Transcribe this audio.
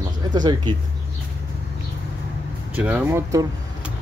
Este es el kit. General Motor.